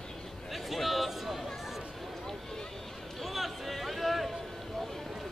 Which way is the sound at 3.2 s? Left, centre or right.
Centre.